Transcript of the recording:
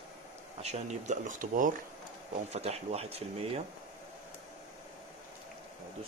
عشان يبدأ الاختبار. وأقوم فاتح له 1%. وأدوس.